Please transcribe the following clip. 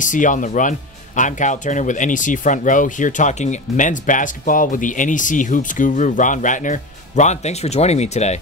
On the Run. I'm Kyle Turner with NEC Front Row, here talking men's basketball with the NEC Hoops guru, Ron Ratner. Ron, thanks for joining me today.